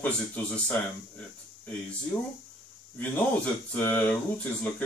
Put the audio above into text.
Opposite to the sign at a0, we know that the root is located.